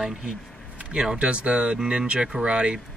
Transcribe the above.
He, you know, does the ninja karate.